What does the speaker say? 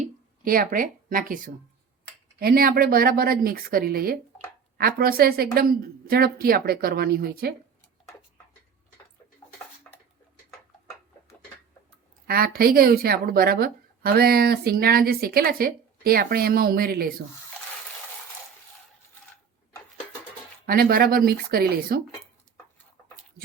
તે આપણે નાખીશું. એને આપણે બરાબર જ મિક્સ કરી લઈએ. આ પ્રોસેસ એકદમ ઝડપથી આપણે કરવાની હોય છે. આ થઈ ગયું છે આપણું બરાબર. હવે શિંગદાણા જે શેકેલા છે તે આપણે એમાં ઉમેરી લઈશું અને બરાબર મિક્સ કરી લઈશું.